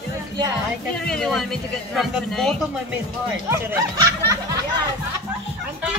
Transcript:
Yeah, you really want me to get drunk From the tonight? Bottom of my heart. Correct. Yes. Until